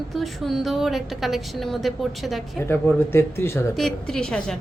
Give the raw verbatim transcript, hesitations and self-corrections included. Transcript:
কিন্তু সুন্দর একটা কালেকশনের মধ্যে পড়ছে, দেখেন। এটা পড়বে তেত্রিশ হাজার টাকা। তেত্রিশ হাজার।